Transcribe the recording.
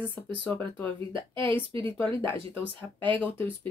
Essa pessoa para tua vida é a espiritualidade. Então, se apega ao teu espiritual.